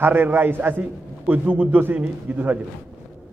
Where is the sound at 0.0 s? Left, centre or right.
Right.